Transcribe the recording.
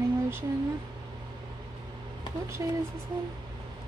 Lotion. What shade is this one?